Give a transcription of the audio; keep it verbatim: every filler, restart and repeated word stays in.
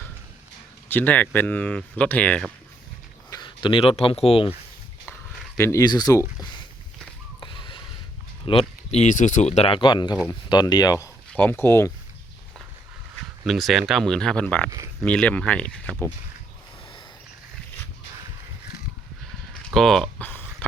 ชิ้นแรกเป็นรถแห่ครับ ตัวนี้รถพร้อมโครง เป็น Isuzu รถ Isuzu Dragon ครับผม ตอนเดียวพร้อมโครง หนึ่งแสนเก้าหมื่นห้าพัน บาท มีเล่มให้ครับผม ก็